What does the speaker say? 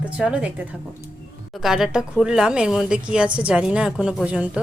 তো চলো দেখতে থাকো। তো গার্ডারটা খুললাম, এর মধ্যে কি আছে জানি না এখনো পর্যন্ত।